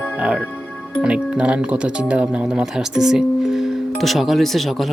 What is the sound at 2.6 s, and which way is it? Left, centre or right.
Speech, centre.